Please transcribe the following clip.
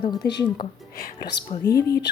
Жінку. Розповів їй.